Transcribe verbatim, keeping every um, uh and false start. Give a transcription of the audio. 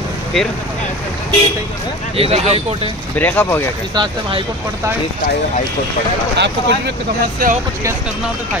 फिर ये high court है। ब्रेकअप हो गया क्या? इस रास्ते में हाई कोर्ट पड़ता है। हाई कोर्ट पड़ता है। आपको कुछ भी समस्या हो, कुछ केस करना हो तो।